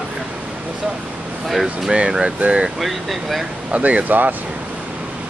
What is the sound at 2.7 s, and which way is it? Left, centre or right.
Speech, centre.